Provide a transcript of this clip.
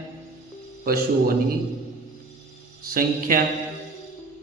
પશુઓની સંખ્યા.